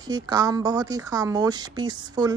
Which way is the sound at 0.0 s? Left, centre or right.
Centre.